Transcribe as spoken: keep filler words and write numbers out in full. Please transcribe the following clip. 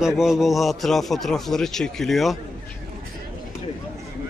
Bol bol hatıra fotoğrafları çekiliyor.